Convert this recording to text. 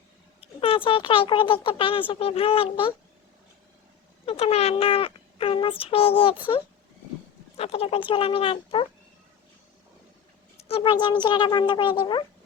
আপনারা চাইলে ট্রাই করে দেখতে পারেন, আশা করি ভালো লাগবে। তো আমার রান্না অলমোস্ট হয়ে গিয়েছে, এতটুকু ঝোল আমি রাখবো। এরপর যে আমি চুলাটা বন্ধ করে দেব।